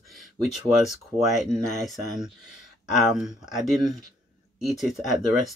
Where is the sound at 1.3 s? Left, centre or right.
Centre.